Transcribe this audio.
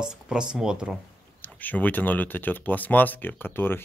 К просмотру. В общем, вытянули вот эти вот пластмасски, в которых